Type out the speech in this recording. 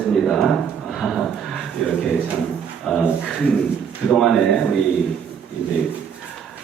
이렇게 참 큰 그동안에 우리 이제.